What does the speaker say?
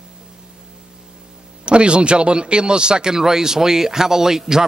Ladies and gentlemen, in the second race, we have a late driver.